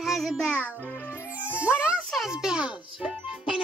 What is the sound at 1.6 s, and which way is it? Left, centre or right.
A child's voice, right.